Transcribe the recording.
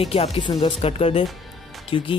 कि आपकी fingers cut कर दे, क्योंकि।